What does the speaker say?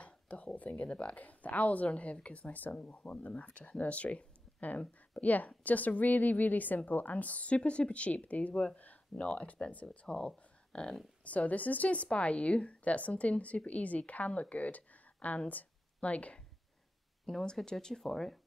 The whole thing in the back. The owls are under here because my son will want them after nursery. But yeah, just a really, really simple and super, super cheap. These were not expensive at all. So this is to inspire you that something super easy can look good, and like no one's gonna judge you for it.